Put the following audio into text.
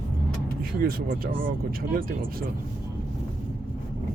휴게소가 작아갖고 차 댈 데가 없어.